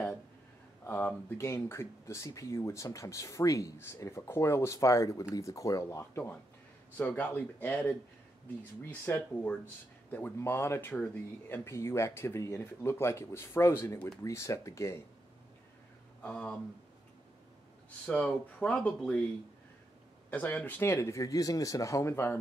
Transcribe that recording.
The CPU would sometimes freeze, and if a coil was fired, it would leave the coil locked on. So Gottlieb added these reset boards that would monitor the MPU activity, and if it looked like it was frozen, it would reset the game. So probably, as I understand it, if you're using this in a home environment,